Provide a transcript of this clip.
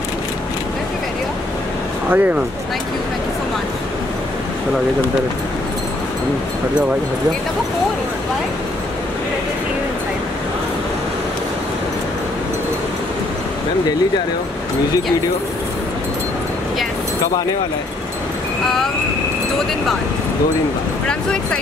आ गए ma'am. Thank you, thank you so much. चलो आगे चलते रहे। हट जाओ भाई, हट जाओ। Gate number 4. Why? See you inside. Ma'am Delhi जा रहे हो, music video? Yes. कब आने वाला है? 2 दिन बाद। 2 दिन बाद। But I'm so excited.